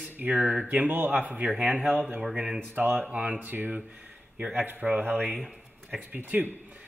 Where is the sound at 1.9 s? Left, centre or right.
Right.